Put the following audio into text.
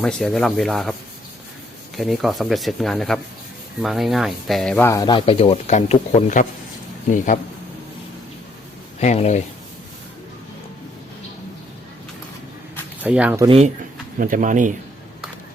ไม่เสียเวลาครับ แค่นี้ก็สำเร็จเสร็จงานนะครับ มาง่ายๆ แต่ว่าได้ประโยชน์กันทุกคนครับ นี่ครับ แห้งเลย สายยางตัวนี้มันจะมานี่